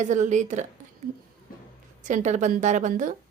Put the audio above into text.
ಅದರಲ್ಲಿ ಈ ಥರ ಸೆಂಟರ್ ಬಂದು ದಾರ ಬಂದು.